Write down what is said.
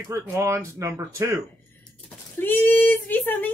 Secret wand number 2. Please be something.